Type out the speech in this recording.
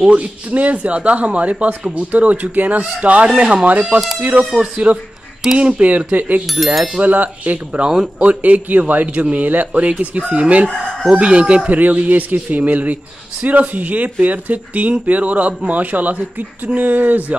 और इतने ज़्यादा हमारे पास कबूतर हो चुके हैं ना। स्टार्ट में हमारे पास सिर्फ और सिर्फ 3 पेयर थे, एक ब्लैक वाला, एक ब्राउन और एक ये वाइट जो मेल है, और एक इसकी फ़ीमेल, वो भी यहीं कहीं फिर रही होगी, ये इसकी फ़ीमेल रही। सिर्फ ये पेयर थे, 3 पेयर। और अब माशाल्लाह से कितने।